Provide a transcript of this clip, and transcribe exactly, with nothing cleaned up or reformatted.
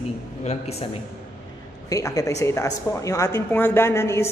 Walang kisame. Okay, akyat tayo sa itaas po. Yung atin pong hagdanan is